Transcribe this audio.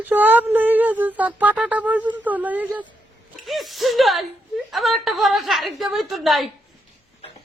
সব লয়ে গেছে স্যার, পাটাটা পর্যন্ত লয়ে গেছে। কিচ্ছু নাই আমার, একটা বড় শাড়ি দেবে তো নাই।